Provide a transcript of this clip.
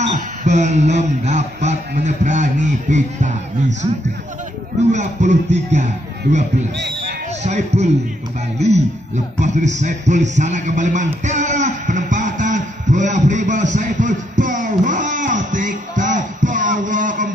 Belum dapat menyeberangi pita Misuda. 23-12. Saiful kembali lepas dari Saiful sana kembali Mandala penempatan bola free ball Saiful bawa TikTok bawa.